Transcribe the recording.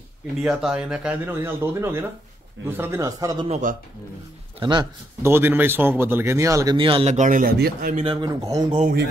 India तो आए ना, कै दिन हो गए? 2 दिन हो गए ना, दूसरा दिन आज थारा दोनों का, है ना? 2 दिन में ही शौक बदल गए निहाल के। निहाल ने गाने ला दिए एमिनेम के, घाऊं घाऊं ही।